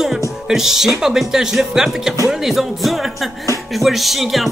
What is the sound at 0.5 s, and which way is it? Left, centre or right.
Music, centre.